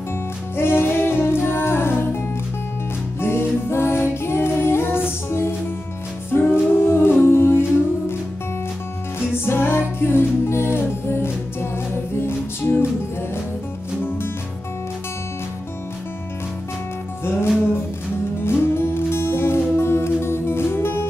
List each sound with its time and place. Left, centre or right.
0.6 s music: left
4.5 s child singing: left
6.3 s music: left
9.3 s music: left
17.2 s music: left